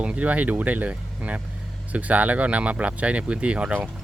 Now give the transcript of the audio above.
ผมคิดว่าให้ดูได้เลยนะครับ ศึกษาแล้วก็นำมาปรับใช้ในพื้นที่ของเรา